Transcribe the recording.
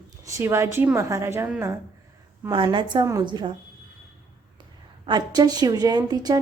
शिवाजी महाराजांना मानाचा मुजरा. आजच्या शिवजयंतीच्या.